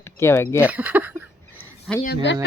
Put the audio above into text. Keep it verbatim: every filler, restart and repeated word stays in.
કહેવાય, ગેટ. અહીંયા.